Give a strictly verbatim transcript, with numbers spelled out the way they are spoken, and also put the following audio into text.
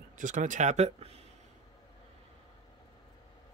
Just gonna tap it.